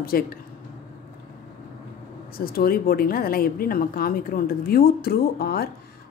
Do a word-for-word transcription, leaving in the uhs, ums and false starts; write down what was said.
Subject. So story போர்டிங்கில் அதெல்லாம் எப்படி நம்ம காமிக்கிறோன்றது, view through R.